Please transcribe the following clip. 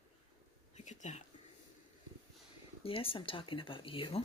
Look at that. Yes, I'm talking about you.